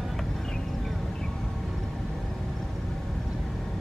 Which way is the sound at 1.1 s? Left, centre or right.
Centre.